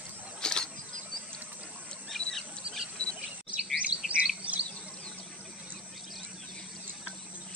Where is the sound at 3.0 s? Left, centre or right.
Left.